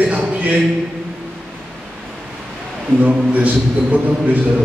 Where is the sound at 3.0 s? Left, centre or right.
Right.